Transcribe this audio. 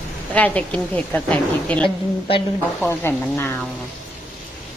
ถ้าใครจะกินเผ็ดก็ใส่พริกทีละไปดูเขาใส่มะนาว